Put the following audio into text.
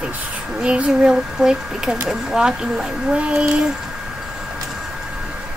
These trees real quick because they're blocking my way.